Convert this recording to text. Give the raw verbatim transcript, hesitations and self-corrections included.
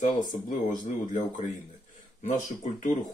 Стало особливо важливо для України. Нашу культуру.